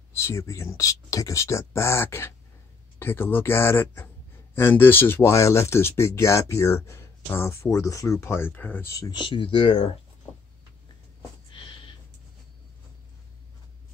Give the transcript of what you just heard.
See if we can take a step back, take a look at it. And this is why I left this big gap here for the flue pipe, as you see there.